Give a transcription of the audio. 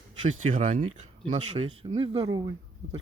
Шестигранник на 6. Нездоровий.